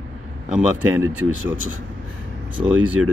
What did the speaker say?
I'm left-handed too, so it's a little easier to